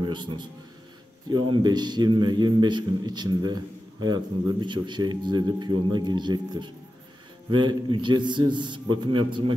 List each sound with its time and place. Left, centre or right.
0.0 s a man's voice: centre